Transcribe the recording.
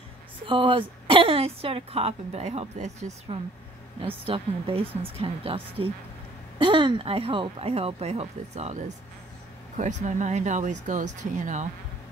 So I started coughing, but I hope that's just from, you know, stuff in the basement's kind of dusty. I hope that's all it is. Of course, my mind always goes to, you know,